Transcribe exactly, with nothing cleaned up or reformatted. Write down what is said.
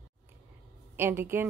And again,